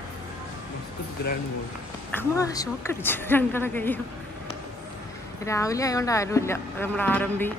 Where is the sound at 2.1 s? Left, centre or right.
Centre.